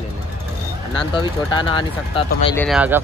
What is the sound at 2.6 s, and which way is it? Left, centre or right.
Speech, centre.